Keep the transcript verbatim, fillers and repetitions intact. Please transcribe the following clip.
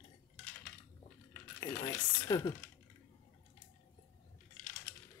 And ice.